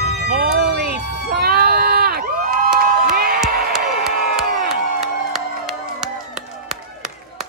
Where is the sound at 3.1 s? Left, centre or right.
Right.